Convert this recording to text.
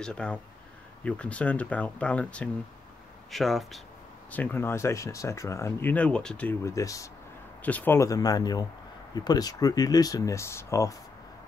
Is about you're concerned about balancing shaft, synchronisation, etc. And you know what to do with this. Just follow the manual. You put a screw, you loosen this off.